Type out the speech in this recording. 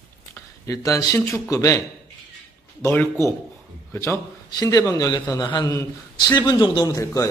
일단 신축급에 넓고, 그죠? 신대방역에서는 한 7분 정도면 될 거예요.